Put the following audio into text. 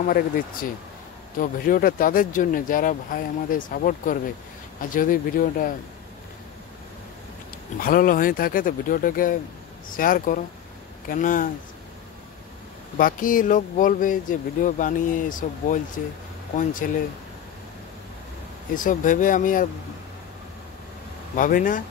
আমার দিচ্ছি। তো ভিডিওটা তাদের জন্য যারা ভাই আমাদের সাপোর্ট করবে। আর যদি ভিডিওটা ভালো হয়ে থাকে তো ভিডিওটাকে শেয়ার করো, কেননা বাকি লোক বলবে যে ভিডিও বানিয়ে এসব বলছে কোন ছেলে, এসব ভেবে আমি আর ভাবি না।